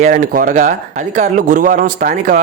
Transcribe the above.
చేయాలని కోరగా అధికారులు గురువారం స్థానిక